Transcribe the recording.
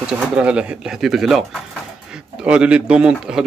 هاد راه الحديد غلا. هادو les demandes.